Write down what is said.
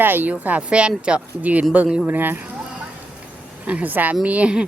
ได้อยู่ค่ะ แฟนเจาะยืนเบิ่งอยู่นะคะ สามี